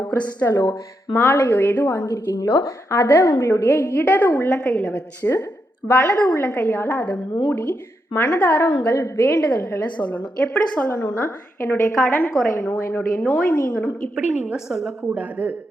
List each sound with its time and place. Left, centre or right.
0.1 s a woman's voice: left
0.5 s speech: left
1.1 s a woman's voice: left
2.0 s a woman's voice: left
3.1 s a woman's voice: left
9.8 s a woman's voice: centre
11.0 s a woman's voice: left
14.2 s a woman's voice: centre
14.7 s a woman's voice: centre
15.1 s a man's voice: right